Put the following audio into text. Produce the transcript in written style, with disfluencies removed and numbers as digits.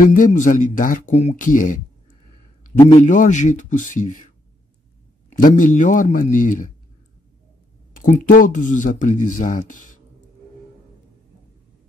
Aprendemos a lidar com o que é, do melhor jeito possível, da melhor maneira, com todos os aprendizados.